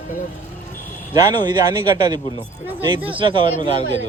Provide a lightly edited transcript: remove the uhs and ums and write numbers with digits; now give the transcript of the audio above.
జాను, ఇది అన్ని కట్టాలి ఇప్పుడు నువ్వు. ఏ दूसरा कवर में डाल के दो.